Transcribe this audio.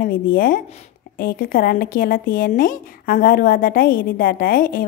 විදිය. ඒක කරන්න කියලා තියෙන්නේ අඟහරුවාදාටයි ඉරිදාටයි. ඒ.